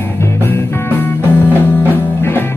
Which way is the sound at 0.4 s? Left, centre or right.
Left.